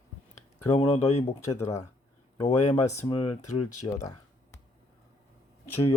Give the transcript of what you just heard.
그러므로 너희 목자들아, 여호와의 말씀을 들을지어다. 주.